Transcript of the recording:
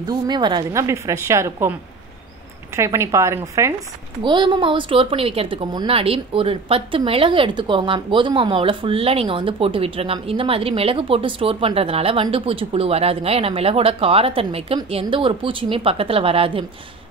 எதுவுமே வராதுங்க, அப்படி ஃப்ரெஷ்ஷாக இருக்கும். ட்ரை பண்ணி பாருங்கள் ஃப்ரெண்ட்ஸ். கோதுமை மாவு ஸ்டோர் பண்ணி வைக்கிறதுக்கு முன்னாடி ஒரு 10 மிளகு எடுத்துக்கோங்க. கோதுமை மாவில் ஃபுல்லாக நீங்கள் வந்து போட்டு விட்டுருங்க. இந்த மாதிரி மிளகு போட்டு ஸ்டோர் பண்ணுறதுனால வண்டு பூச்சி புழு வராதுங்க. ஏன்னா மிளகோட காரத்தன்மைக்கு எந்த ஒரு பூச்சியுமே பக்கத்தில் வராது.